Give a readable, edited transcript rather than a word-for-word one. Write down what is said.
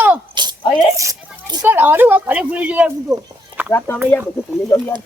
અરે. ઈકણ આવવાનું ઘરે ભૂલી ગયો હું તો. યાર, તમે યાર બધું ભૂલી જાઓ યાર.